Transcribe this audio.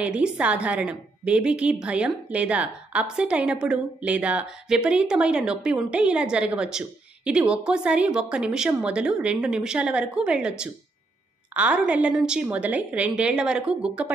అనేది సాధారణం. బేబీకి భయం లేదా అప్సెట్ అయినప్పుడు లేదా విపరీతమైన నొప్పి ఉంటే ఇలా జరగవచ్చు. ఇది ఒక్కోసారి 1 నిమిషం మొదలు 2 నిమిషాల వరకు వెళ్ళొచ్చు. 6 నెలల నుంచి మొదలై 2 ఏళ్ల వరకు గుక్క.